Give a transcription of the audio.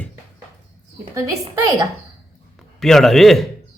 इथं दिसतंय का? पेढा वे.